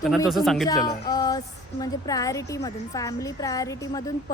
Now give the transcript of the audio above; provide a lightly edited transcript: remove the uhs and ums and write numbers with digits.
त्यांना तसं सांगितलेलं आहे. म्हणजे प्रायोरिटीमधून, फॅमिली प्रायोरिटीमधून.